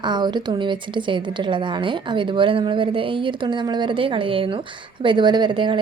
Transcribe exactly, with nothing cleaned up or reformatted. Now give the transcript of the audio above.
ആ ഒരു തുണി വെച്ചിട്ട് ചെയ്തിട്ടുള്ളതാണ്. അപ്പോൾ ഇതുപോലെ നമ്മൾ വെറുതെ ഈ ഒരു തുണി നമ്മൾ വെറുതെ കളയായിരുന്നു. അപ്പോൾ ഇതുപോലെ വെറുതെ കള.